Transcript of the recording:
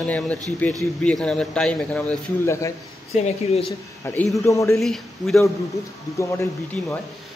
এখানে আমাদের ট্রিপ এ, trip B, এখানে আমাদের টাইম, এখানে আমাদের ফিউল দেখায়, সেম একই রয়েছে। আর এই দুটো মডেলই উইদাউট ব্লুটুথ, দুটো মডেল বিটি নয়।